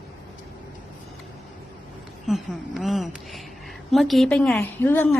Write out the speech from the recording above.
เมื่อกี้เป็นไงเรื่อง